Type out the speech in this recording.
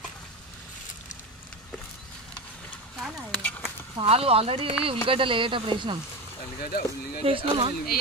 చాలు, ఆల్రెడీ ఉల్లిగడ్డలు వేయేటప్పుడు వేసినాం. వేసినామా?